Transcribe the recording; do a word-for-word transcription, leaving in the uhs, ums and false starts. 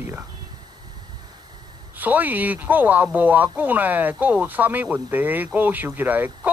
啦。所以过偌无偌久呢，阁有啥物问题，阁想起来。